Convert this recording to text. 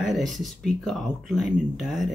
SSP का outline, entire.